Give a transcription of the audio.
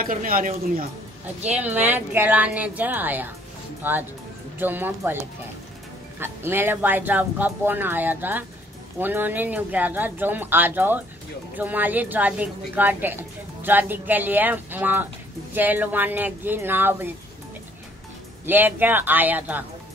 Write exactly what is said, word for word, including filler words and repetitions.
करने आ रहे हो तुम यहाँ? जी मैं कहलाने से आया आज जुम्मा पल के। मेरे भाई साहब का फोन आया था, उन्होंने नहीं कहा था तुम आ जाओ, तुम्हारी शादी का शादी के लिए जेलवाने की नाव लेके आया था।